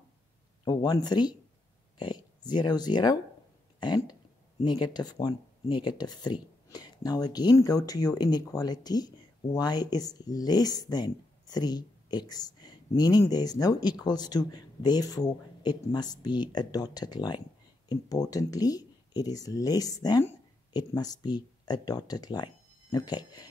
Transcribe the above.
or 1, 3, okay, 0, 0, and negative 1, negative 3. Now again, go to your inequality. Y is less than 3x, meaning there is no equals to, therefore it must be a dotted line. Importantly, it is less than, it must be a dotted line. Okay.